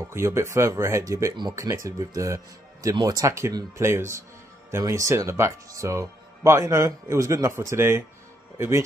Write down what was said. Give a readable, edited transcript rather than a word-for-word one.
You're a bit further ahead, you're a bit more connected with the more attacking players than when you sit at the back. So, but you know, it was good enough for today. It'll be